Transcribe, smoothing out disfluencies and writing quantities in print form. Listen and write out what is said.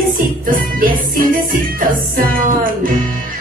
Indiecitos, 10 indiecitos son.